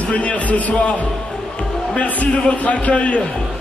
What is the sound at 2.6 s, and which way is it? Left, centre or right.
Speech, left.